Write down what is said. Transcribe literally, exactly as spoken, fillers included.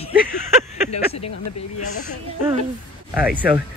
No sitting on the baby elephant. All right, so.